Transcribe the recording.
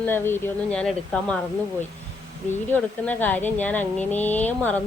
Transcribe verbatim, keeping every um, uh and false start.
Video ഒന്നും ഞാൻ എടുക്കാൻ മറന്നുപോയി. വീഡിയോ എടുക്കുന്ന കാര്യം ഞാൻ അങ്ങനെ മറന്നു.